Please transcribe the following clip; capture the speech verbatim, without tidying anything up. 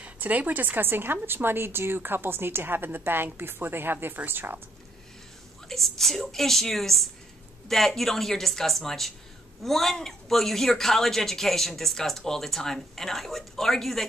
Today we're discussing how much money do couples need to have in the bank before they have their first child. Well, there's two issues that you don't hear discussed much. One, well, you hear college education discussed all the time, and I would argue that